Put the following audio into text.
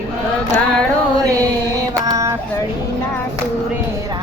વગાડો રે. વાસળીના સુરે.